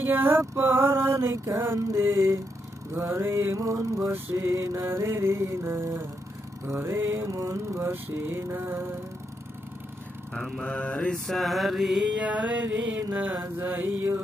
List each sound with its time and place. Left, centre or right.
0.0 s male singing: right
1.9 s mantra: right
4.1 s male singing: right
4.5 s male singing: right
10.6 s mantra: centre
11.2 s mantra: centre
12.2 s music: centre